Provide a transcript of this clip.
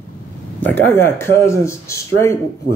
Like, I got cousins straight with